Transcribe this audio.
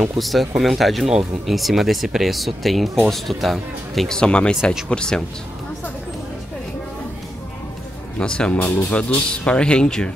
Não custa comentar de novo, em cima desse preço tem imposto, tá? Tem que somar mais 7%. Nossa, olha que luva diferente. Nossa, é uma luva dos Power Rangers.